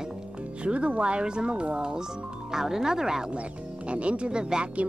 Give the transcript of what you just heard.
Through the wires in the walls, out another outlet, and into the vacuum.